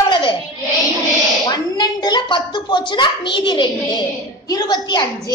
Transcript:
எவ்வளவு? 12ல 10 போச்சுன்னா மீதி 2, 25.